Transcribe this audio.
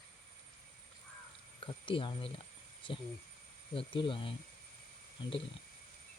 കത്തി കാണുന്നില്ല. പക്ഷേ കത്തിയോട് വാങ്ങാൻ കണ്ടില്ല.